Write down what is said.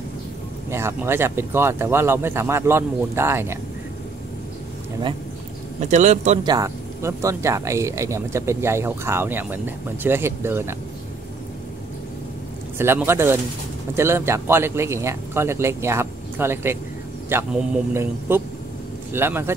เนี่ยครับมันก็จะเป็นก้อนแต่ว่าเราไม่สามารถร่อนมูลได้เนี่ย เห็นไหม มันจะเริ่มต้นจากไอเนี่ยมันจะเป็นใยขาวๆเนี่ยเหมือนเชื้อเห็ดเดินอ่ะ เสร็จแล้วมันก็เดินมันจะเริ่มจากก้อนเล็กๆอย่างเงี้ยก้อนเล็กๆเนี่ยครับก้อนเล็กๆจากมุมหนึ่งปุ๊บ แล้วมันก็